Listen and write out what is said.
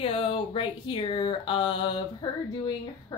Right here of her doing